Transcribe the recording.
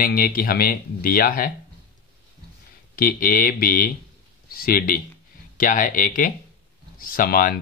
कि हमें दिया है कि ABCD क्या है, ए के समान।